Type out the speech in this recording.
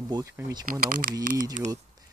Boa que permite mandar um vídeo.